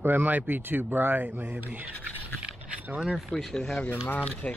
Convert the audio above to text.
Well, it might be too bright, maybe. I wonder if we should have your mom take